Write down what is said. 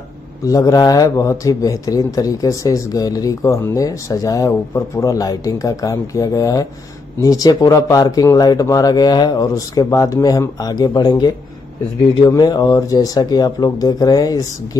लग रहा है। बहुत ही बेहतरीन तरीके से इस गैलरी को हमने सजाया। ऊपर पूरा लाइटिंग का काम किया गया है, नीचे पूरा पार्किंग लाइट मारा गया है। और उसके बाद में हम आगे बढ़ेंगे इस वीडियो में। और जैसा कि आप लोग देख रहे हैं, इस।